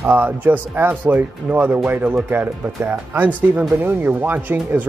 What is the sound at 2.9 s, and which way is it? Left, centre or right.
Speech, right.